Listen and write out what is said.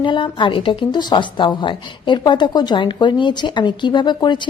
নিলাম, আর এটা কিন্তু সস্তাও হয়। এরপর দেখো জয়েন্ট করে নিয়েছি। আমি কিভাবে করেছি।